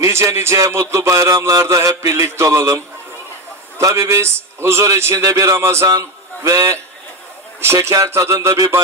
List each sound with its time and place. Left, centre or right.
0.1 s a man's voice: right
2.0 s a sound: right
3.8 s a man's voice: right
5.1 s a man's voice: right
6.0 s speech: right
7.8 s a sound: right